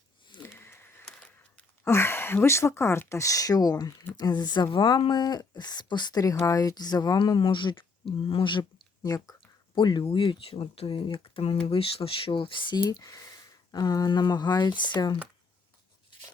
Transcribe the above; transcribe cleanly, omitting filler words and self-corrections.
Ой, вийшла карта, що за вами спостерігають, за вами можуть, може, як полюють. От як то мені вийшло, що всі намагаються.